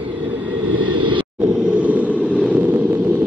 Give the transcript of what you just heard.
(no speech)